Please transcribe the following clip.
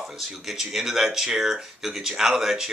He'll get you into that chair, he'll get you out of that chair.